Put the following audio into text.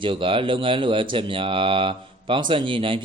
ချုပ်က လုပ်ငန်းလိုအပ်ချက်များအား ပေါင်းစပ်ညှိနှိုင်း။